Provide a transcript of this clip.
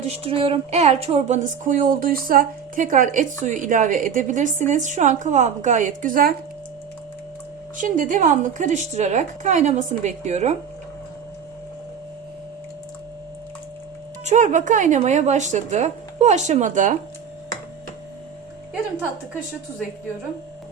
Karıştırıyorum. Eğer çorbanız koyu olduysa tekrar et suyu ilave edebilirsiniz. Şu an kıvamı gayet güzel. Şimdi devamlı karıştırarak kaynamasını bekliyorum. Çorba kaynamaya başladı. Bu aşamada yarım tatlı kaşığı tuz ekliyorum.